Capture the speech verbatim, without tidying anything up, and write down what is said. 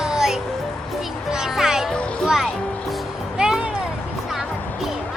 ย ชิงมีสายลุงด้วย แม่เลยชิงช้าเขาเก๋มาก